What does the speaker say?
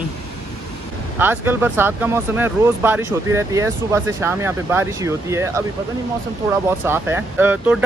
आजकल बरसात का मौसम है, रोज़ बारिश होती रहती है, सुबह से शाम यहाँ पे बारिश ही होती है। अभी पता नहीं मौसम थोड़ा बहुत साफ है। तो।